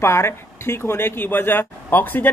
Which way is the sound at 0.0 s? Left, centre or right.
Left.